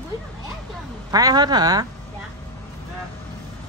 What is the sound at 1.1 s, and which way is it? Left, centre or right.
Speech, centre.